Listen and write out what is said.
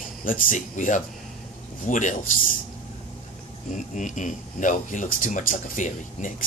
Let's see, we have Wood Elves. No, he looks too much like a fairy. Next.